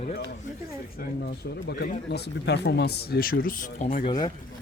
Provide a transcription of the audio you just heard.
Ondan sonra bakalım nasıl bir performans yaşıyoruz ona göre.